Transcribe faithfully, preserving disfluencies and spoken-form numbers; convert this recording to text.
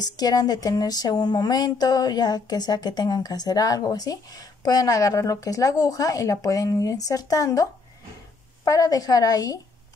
Quieran detenerse un momento, ya que sea que tengan que hacer algo así, pueden agarrar lo que es la aguja y la pueden ir insertando para dejar ahí.